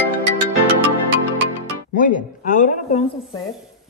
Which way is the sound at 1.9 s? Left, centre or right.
Left.